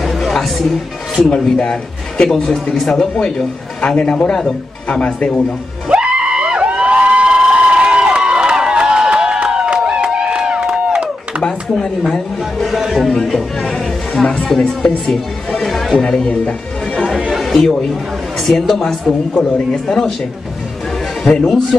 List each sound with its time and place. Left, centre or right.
0.0 s music: centre
1.3 s speech: centre
2.7 s speech: centre
4.8 s speech: left
5.9 s a sound: centre
12.5 s speech: centre
13.2 s speech: centre
13.7 s a sound: centre
14.2 s speech: centre
15.1 s chatter: centre
17.4 s speech: centre
21.2 s speech: centre